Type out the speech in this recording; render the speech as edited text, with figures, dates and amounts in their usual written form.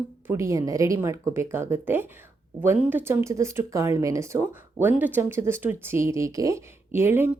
ಪುಡಿಯನ್ನು ರೆಡಿ ಮಾಡ್ಕೋಬೇಕಾಗುತ್ತೆ. 1 ಚಮಚದಷ್ಟು ಕಾಳುಮೆಣಸು, 1 ಚಮಚದಷ್ಟು ಜೀರಿಗೆ, 7-8.